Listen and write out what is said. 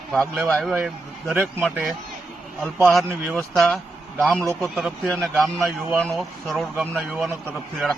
ભાગ લેવા આવ્યા એ દરેક માટે અલ્પાહારની વ્યવસ્થા ગામ લોકો તરફથી અને ગામના યુવાનો, સરોડ ગામના યુવાનો તરફથી.